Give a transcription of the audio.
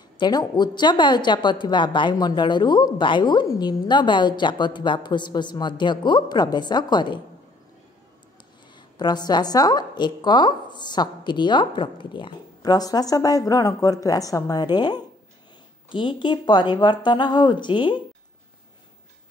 ତେଣୁ ଉଚ୍ଚ ବାୟୁଚାପ ଥିବା ବାୟୁମଣ୍ଡଳରୁ ବାୟୁ ନିମ୍ନ ବାୟୁଚାପ ଥିବା ଫୁସଫୁସ ମଧ୍ୟକୁ ପ୍ରବେଶ କରେ। ପ୍ରଶ୍ୱାସ ଏକ ସକ୍ରିୟ ପ୍ରକ୍ରିୟା। ପ୍ରଶ୍ୱାସ ବାୟୁ ଗ୍ରହଣ କରୁଥିବା ସମୟରେ କି କି ପରିବର୍ତ୍ତନ ହେଉଛି?